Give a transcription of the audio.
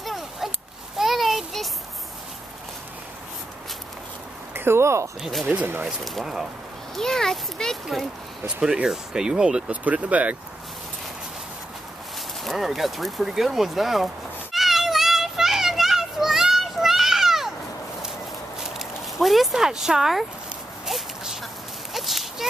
Cool. Hey, that is a nice one. Wow. Yeah, it's a big one. Let's put it here. Okay, you hold it. Let's put it in the bag. All right, we got three pretty good ones now. What is that, Shar? It's